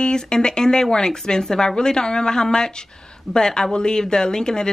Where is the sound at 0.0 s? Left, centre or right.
Left.